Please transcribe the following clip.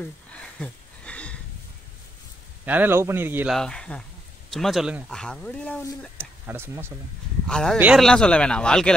யாரையும் லவ் பண்ணியிருக்கீங்களா? சும்மா சொல்லுங்க. அப்படிலாம் ஒன்றும் இல்லை. அட சும்மா சொல்லுங்க. அதாவது பேரெல்லாம் சொல்ல வேணாம். வாழ்க்கையில.